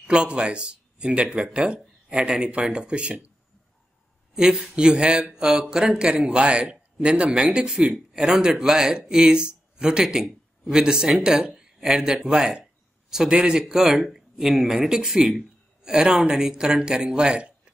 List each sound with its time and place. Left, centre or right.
0.0 s speech: centre
4.4 s a man's voice: centre
10.0 s a man's voice: centre